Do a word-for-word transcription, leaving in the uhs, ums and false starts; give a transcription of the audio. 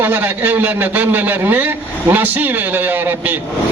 Olarak evlerine dönmelerini nasip eyle ya Rabbi.